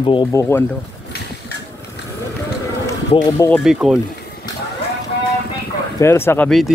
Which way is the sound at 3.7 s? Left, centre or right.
Centre.